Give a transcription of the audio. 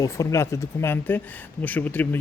Оформляти документи, тому що потрібно.